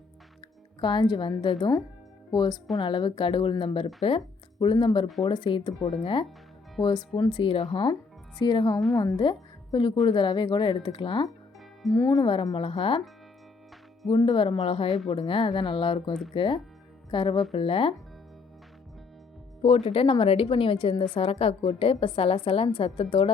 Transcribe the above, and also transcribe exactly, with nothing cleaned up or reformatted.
காஞ்சி வந்ததும் ஒரு ஸ்பூன் அளவு கடுகு உளுந்தம்பருப்பு, உளுந்தம்பருப்போடு சேர்த்து போடுங்க. ஒரு ஸ்பூன் சீரகம், சீரகமும் வந்து கொஞ்சம் கூடுதலாகவே கூட எடுத்துக்கலாம். மூணு வர மிளகா, குண்டு வர மிளகாயே போடுங்க, அதான் நல்லாயிருக்கும் இதுக்கு. கருவேப்பிலை போட்டுட்டு நம்ம ரெடி பண்ணி வச்சுருந்த சொரக்காய் கூட்டு இப்போ சலசலன்னு சத்தத்தோடு.